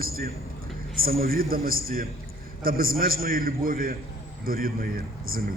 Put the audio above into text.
Самовідданості та безмежної любові до рідної землі.